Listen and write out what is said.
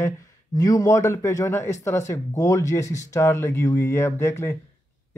New model पे जो है ना इस तरह से गोल जैसी स्टार लगी हुई है, आप देख लें।